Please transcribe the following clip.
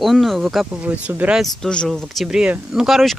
Он выкапывается, убирается тоже в октябре. Ну, короче,